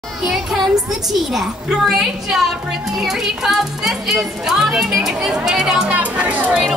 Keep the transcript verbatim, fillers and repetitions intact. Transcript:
Here comes the cheetah. Great job, Brittany. Here he comes. This is Donnie making his way down that first straightaway.